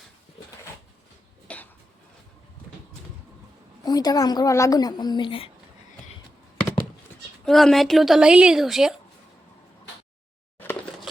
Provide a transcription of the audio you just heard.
હું તો કામ કરવા લાગુ ને મમ્મીને. હવે મેં એટલું તો લઈ લીધું છે.